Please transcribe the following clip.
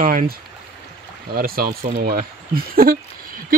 Kind. I just can't swim away.